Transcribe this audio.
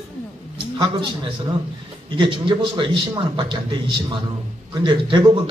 하급심에서는 이게 중개보수가 20만 원밖에 안 돼. 20만 원. 근데 대법원.